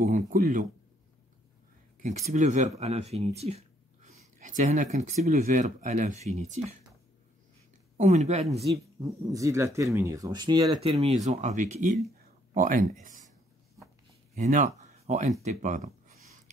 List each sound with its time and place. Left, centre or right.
0.3 s speech: right
2.0 s speech: right
8.0 s speech: right
14.3 s speech: right